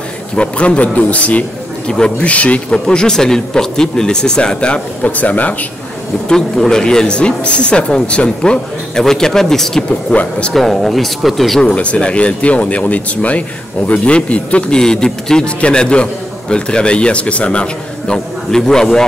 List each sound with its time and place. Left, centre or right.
0.4 s a man's voice: left
1.9 s a man's voice: centre
2.7 s speech: centre
5.1 s speech: left
6.2 s a man's voice: centre
9.8 s a man's voice: left
10.5 s speech: centre
11.6 s a man's voice: left
14.8 s a man's voice: centre